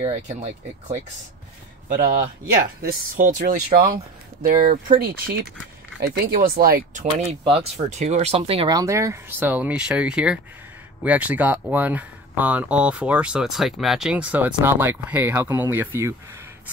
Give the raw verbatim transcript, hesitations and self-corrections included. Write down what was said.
Here I can like, it clicks. But uh, yeah, this holds really strong. They're pretty cheap. I think it was like twenty bucks for two or something around there. So let me show you here. We actually got one on all four, so it's like matching. So it's not like, hey, how come only a few?